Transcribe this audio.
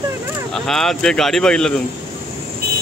हा, ते गाडी बघितलं तुम्ही.